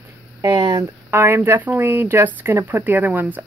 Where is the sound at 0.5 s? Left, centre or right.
Right.